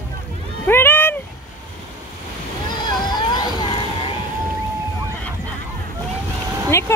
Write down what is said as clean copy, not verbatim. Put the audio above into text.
Brayden! Nico.